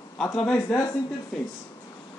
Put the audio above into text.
Através dessa interface.